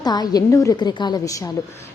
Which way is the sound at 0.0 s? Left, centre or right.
Centre.